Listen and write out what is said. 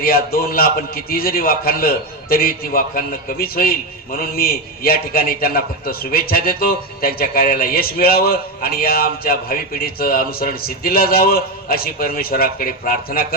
या दोनला आपण किती जरी वाखाणलं तरी ती वाखाणणं कमीच होईल. म्हणून मी या ठिकाणी त्यांना फक्त शुभेच्छा देतो. त्यांच्या कार्याला यश मिळावं आणि या आमच्या भावी पिढीचं अनुसरण सिद्धीला जावं अशी परमेश्वराकडे प्रार्थना.